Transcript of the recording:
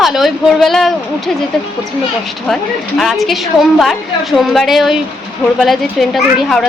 ভালো, ওই ভোরবেলা উঠে যেতে প্রচণ্ড কষ্ট হয়। আর আজকে সোমবার, সোমবারে ওই ভোরবেলা যে ট্রেনটা ধরি হাওড়া।